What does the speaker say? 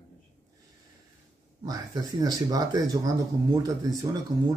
Ma la Terzina si batte giocando con molta attenzione, con molta